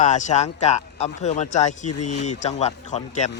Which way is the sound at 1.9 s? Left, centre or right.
Left.